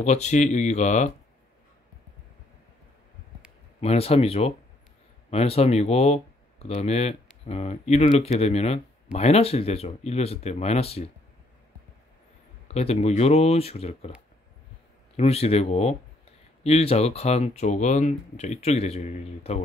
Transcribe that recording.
똑같이 여기가 마이너스 3이죠. 마이너스 3이고 그 다음에 1을 넣게 되면은 마이너스 1 되죠. 1 넣었을 때 마이너스 1. 그래서 뭐 요런 식으로 될 거라. 이런 식으로 되고 1 자극한 쪽은 이제 이쪽이 되죠.